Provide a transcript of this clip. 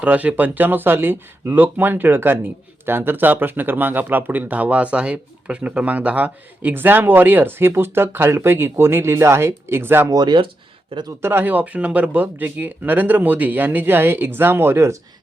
1895 साली लोकमान्य टिळकांनी. त्यानंतरचा प्रश्न क्रमांक आपला पुढील 10वा असा आहे. प्रश्न क्रमांक 10, एक्झाम वॉरियर्स हे पुस्तक खालीलपैकी कोणी लिहिलं आहे? एक्झाम वॉरियर्स, तर याचं उत्तर आहे ऑप्शन नंबर ब, जे की नरेंद्र मोदी यांनी जे आहे एक्झाम वॉरियर्स.